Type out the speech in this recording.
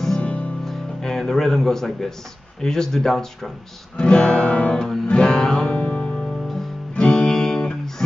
C. And the rhythm goes like this. You just do down strums. Down, down, D,